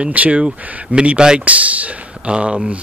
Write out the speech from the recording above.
Into mini bikes.